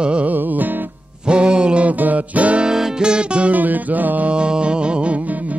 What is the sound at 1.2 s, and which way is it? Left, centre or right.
Music, right.